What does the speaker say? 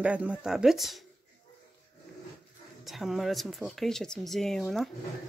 بعد ما طابت تحمرت من فوقي، جات مزيونه.